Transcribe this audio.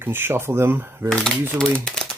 You can shuffle them very easily.